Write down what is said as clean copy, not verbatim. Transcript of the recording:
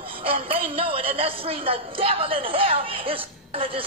And they know it, and that's the reason the devil in hell is trying to